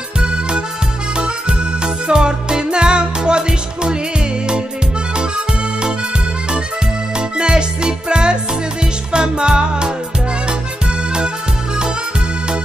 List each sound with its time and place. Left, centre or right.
0.2 s music: right
7.2 s music: right